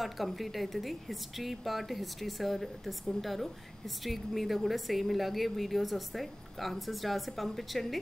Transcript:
Part complete అవుతుంది. History part history sir తీసుకుంటారు. History మీద కూడా సేమ్ ఇలాగే వీడియోస్ వస్తాయి. ఆన్సర్స్ రాసి పంపించండి.